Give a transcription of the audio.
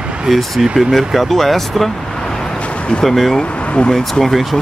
Esse hipermercado Extra e também o Mendes Convention.